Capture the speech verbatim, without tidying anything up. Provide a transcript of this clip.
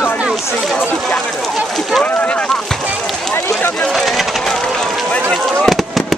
Time you'll see me, I'll be gutted.